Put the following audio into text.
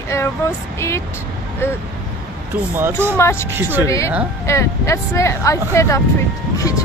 Was eat Too much. Too much khichuri. Khichuri, huh? That's why I fed up with khichuri.